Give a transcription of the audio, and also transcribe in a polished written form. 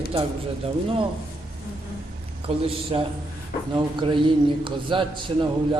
Так вже давно, коли ще на Україні козаччина гуляла.